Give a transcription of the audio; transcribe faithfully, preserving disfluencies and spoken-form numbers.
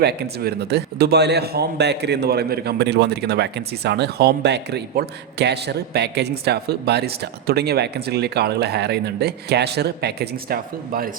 Vacancy വരുന്നത് ദുബായിലെ home bakery എന്ന് പറയുന്ന ഒരു കമ്പനിയിൽ വന്നിരിക്കുന്ന വാക്കൻസീസ് ആണ്. ഹോം ബേക്കറി ഇപ്പോൾ cashier, packaging staff, barista തുടങ്ങിയ വാക്കൻസികളിലേക്ക് ആളുകളെ ഹയർ ചെയ്യുന്നുണ്ട്. Cashier, packaging staff, barista.